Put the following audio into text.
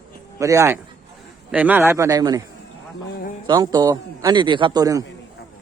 บ่ได้ ได้มาหลายปานใดมื้อนี้ สองตัว อันนี้ติครับตัวหนึ่ง